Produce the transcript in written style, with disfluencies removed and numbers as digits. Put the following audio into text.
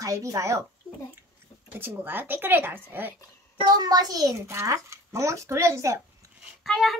갈비가요. 네. 그 친구가요. 댓글을 달았어요. 슬롯 머신. 자, 멍멍씨 돌려주세요. 칼.